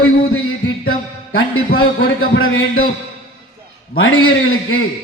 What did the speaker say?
ஓய்வூதிய திட்டம் கண்டிப்பாக கொடுக்கப்பட வேண்டும். வணிகர்களுக்கு.